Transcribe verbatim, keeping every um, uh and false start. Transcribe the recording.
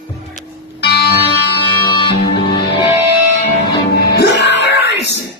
All right!